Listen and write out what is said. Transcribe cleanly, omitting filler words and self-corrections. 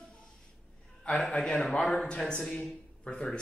At, again, a moderate intensity for 30